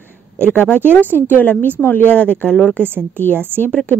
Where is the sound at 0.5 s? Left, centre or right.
Left.